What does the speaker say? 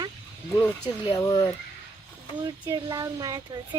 गुळ चिरल्यावर. गुळ चिरल्यावर मला थोडंसं.